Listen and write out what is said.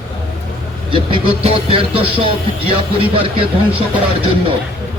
যে বিগত 1.5 দশক জিয়া পরিবারকে ধ্বংস করার জন্য।